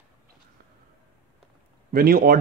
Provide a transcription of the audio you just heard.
When you